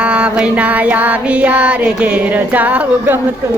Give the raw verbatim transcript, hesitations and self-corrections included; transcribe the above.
વૈના આવ્યા રે ઘેર જાવ ગમતું.